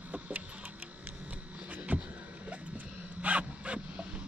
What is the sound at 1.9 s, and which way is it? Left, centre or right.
Vehicle, right.